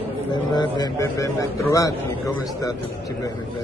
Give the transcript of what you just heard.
Ben trovati, come state? Tutti bene?